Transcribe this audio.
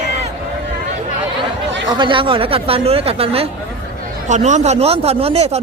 เอาฟันยางก่อนแล้วกัดฟันดูแล้วกัดฟันไหม ถอดนวมถอดนวมถอดนวมดิถอด